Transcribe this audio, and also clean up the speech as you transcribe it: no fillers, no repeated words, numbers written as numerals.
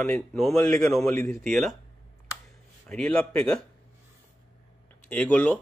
Normal එක normal විදිහට තියලා අයිඩියල් අප් එක ඒගොල්ලෝ.